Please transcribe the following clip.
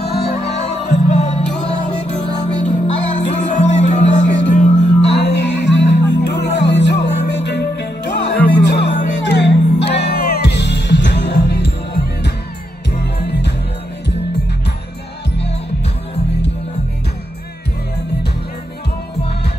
I gotta see some movement on this shit. I need you. 2, 1, 2, 3.